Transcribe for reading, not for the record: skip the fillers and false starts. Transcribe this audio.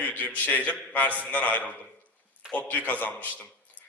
Büyüdüğüm şehrim Mersin'den ayrıldım. ODTÜ'yü kazanmıştım.